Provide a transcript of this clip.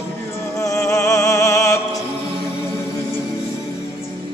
A te.